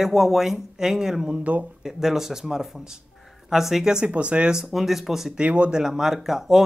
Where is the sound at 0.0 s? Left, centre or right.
Centre.